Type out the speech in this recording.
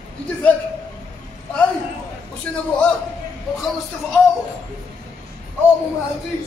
يدفك. اي واش أنا معاق وخلصت في امو ما عنديش.